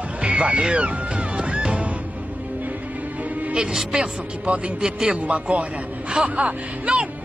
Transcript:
Valeu! Eles pensam que podem detê-lo agora. Não!